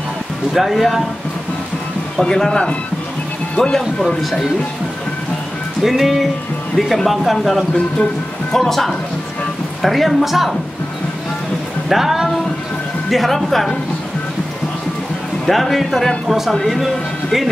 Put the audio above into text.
Budaya pagelaran Goyang Porodisa ini dikembangkan dalam bentuk kolosal, tarian massal, dan diharapkan dari tarian kolosal ini.